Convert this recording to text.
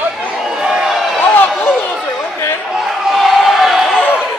Oh, bulldozer, okay.